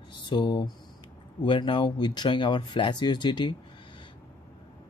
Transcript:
So we're now withdrawing our Flash USDT.